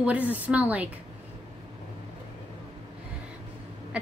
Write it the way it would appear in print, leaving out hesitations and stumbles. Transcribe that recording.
What does it smell like?